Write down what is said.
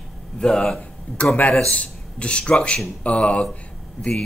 The gummatous destruction of the